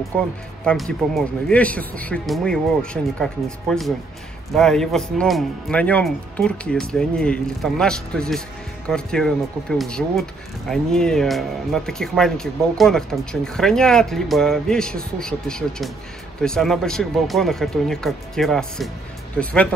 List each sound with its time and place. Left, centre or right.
0.7 s speech: centre